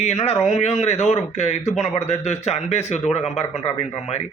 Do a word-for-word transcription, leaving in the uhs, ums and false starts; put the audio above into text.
என்னடா ரோமியோங்கிற ஏதோ ஒரு க- இது போன படத்தை எடுத்து வச்சு அன்பே சிவத்தை கூட கம்பேர் பண்ணுற அப்படின்ற மாதிரி.